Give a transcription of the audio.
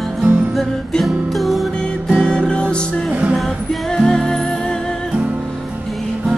Donde el viento ni te roce la piel.